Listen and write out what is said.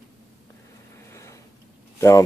Tää on.